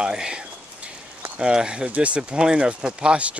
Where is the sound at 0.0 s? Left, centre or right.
Centre.